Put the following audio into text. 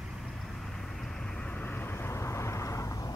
(no speech)